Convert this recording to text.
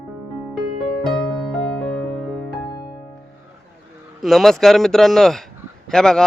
नमस्कार मित्रांनो, ह्या बघा.